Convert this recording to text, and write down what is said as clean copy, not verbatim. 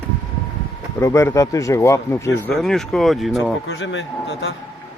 Roberta tyż żech łapnōł, przez... Niy szkodzi, no. Co, pokŏżymy, tata?